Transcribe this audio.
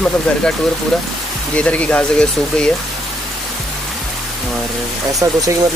मतलब घर का टूर पूरा। ये इधर की घास वगैरह सूख गई है और ऐसा कुछ है कि।